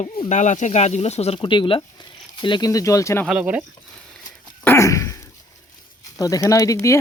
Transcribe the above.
ডাল আছে, গাছগুলো, শসার কুটিগুলো, এগুলো কিন্তু জ্বলছে না ভালো করে। তো দেখে নাও এদিক দিয়ে।